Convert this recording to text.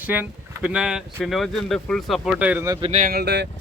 പിന്നെ ഷിനോജ് ഉണ്ട്, ഫുൾ സപ്പോർട്ടായിരുന്നു. പിന്നെ ഞങ്ങളുടെ